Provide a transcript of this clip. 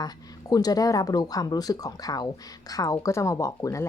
คุณจะได้รับรู้ความรู้สึกของเขา เขาก็จะมาบอกคุณนั่นแหละ